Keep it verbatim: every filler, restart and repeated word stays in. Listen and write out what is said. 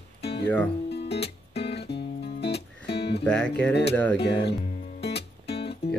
Yeah. Back at it again.